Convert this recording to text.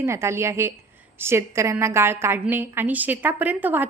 देण्यात आली आहे. शेतकऱ्यांना गाळ काढणे आणि शेतापर्यंत वाहतूक.